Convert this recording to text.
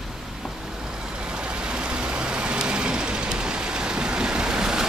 (no speech)